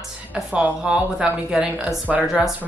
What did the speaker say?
A fall haul without me getting a sweater dress from